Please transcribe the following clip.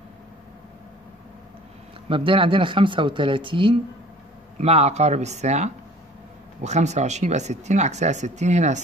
مبدئيا عندنا 35 مع عقارب الساعة و25 يبقى 60، عكسها 60 هنا.